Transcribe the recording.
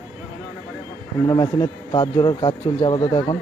বন্ধুরা মেশিনের তার জোড়ার কাজ চলছে আপাতত এখন।